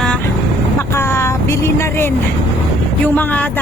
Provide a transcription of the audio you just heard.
Makabili na rin yung mga.